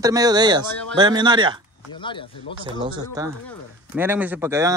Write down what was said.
Entre medio de ellas. Vaya, millonaria. Millonaria, celosa, celosa está. Miren, para que vean.